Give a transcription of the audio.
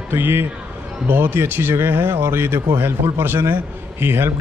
तो ये बहुत ही अच्छी जगह है और ये देखो हेल्पफुल पर्सन है, ही हेल्प।